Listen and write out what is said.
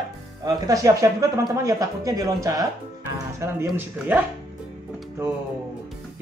Kita siap-siap juga teman-teman ya, takutnya dia loncat. Nah, sekarang diam di situ ya. Tuh.